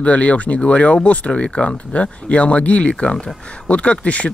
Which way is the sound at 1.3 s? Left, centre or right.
Left.